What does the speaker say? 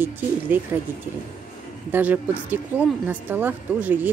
Детей и для их родителей. Даже под стеклом на столах тоже есть.